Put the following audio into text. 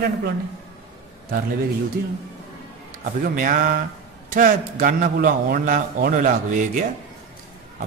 ගන්න පුළුවන් නේ. තරල වේගය u තියෙනවා. අපි කියමු මෙයාට ගන්න පුළුවන් ඕන වෙලාවක වේගය.